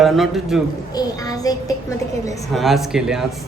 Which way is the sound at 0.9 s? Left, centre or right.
Centre.